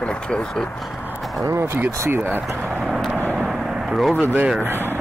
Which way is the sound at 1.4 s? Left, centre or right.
Right.